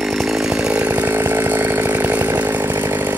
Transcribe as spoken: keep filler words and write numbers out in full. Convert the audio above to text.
(no speech)